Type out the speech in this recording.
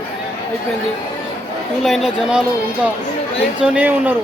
అయిపోయింది. క్యూ లైన్లో జనాలు ఇంకా నిల్చొనే ఉన్నారు.